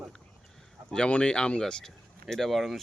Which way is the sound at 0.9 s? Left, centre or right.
Centre.